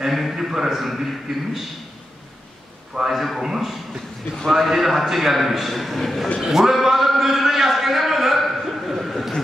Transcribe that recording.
Emekli parasını biriktirmiş, faize konmuş, faiziyle hacca gelmiş. Ulan bu adam gözüne yaş gelemiyor lan.